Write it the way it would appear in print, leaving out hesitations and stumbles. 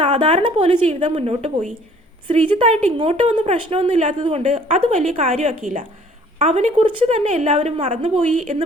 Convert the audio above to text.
സാധാരണ പോലെ ജീവിതം മുന്നോട്ട് പോയി. ശ്രീജിത്തായിട്ട് ഇങ്ങോട്ട് വന്ന് പ്രശ്നമൊന്നും ഇല്ലാത്തത് കൊണ്ട് അത് വലിയ കാര്യമാക്കിയില്ല. അവനെക്കുറിച്ച് തന്നെ എല്ലാവരും മറന്നുപോയി എന്ന്.